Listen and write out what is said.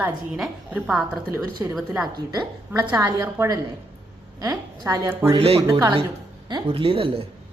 അജീനെ ഒരു പാത്രത്തിൽ, ഒരു ചെരുവത്തിലാക്കിയിട്ട് നമ്മളെ ചാലിയാർ പുഴല്ലേ, ചാലിയാർ പുഴയിൽ കൊണ്ട് കളഞ്ഞു. ഉരുളിയിലല്ലേ?